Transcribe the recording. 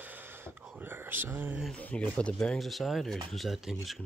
Hold that aside. You gonna put the bearings aside, or is that thing just gonna